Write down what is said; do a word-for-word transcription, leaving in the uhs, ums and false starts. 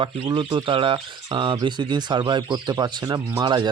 পাখিগুলো তো তারা বেশি দিন সারভাইভ করতে পারছে না, মারা যাচ্ছে।